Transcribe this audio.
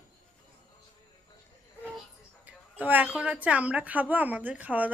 তো এখন হচ্ছে আমরা খাবো, আমাদের খাওয়া।